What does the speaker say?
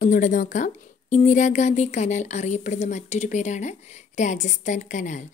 ഒന്നുകൂടെ നോക്കാം. ഇന്ദിരാഗാന്ധി കനാൽ അറിയപ്പെടുന്ന മറ്റൊരു പേരാണ് രാജസ്ഥാൻ കനാൽ.